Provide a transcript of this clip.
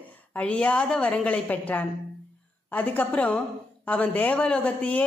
அழியாத வரங்களை பெற்றான். அதுக்கப்புறம் அவன் தேவலோகத்தையே